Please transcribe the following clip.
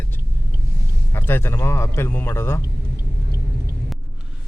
ಅರ್ಥ ಆಯ್ತಾ ನಮ್ಮ ಅಪ್ಪೆಲ್ಲಿ ಮೂವ್ ಮಾಡೋದು?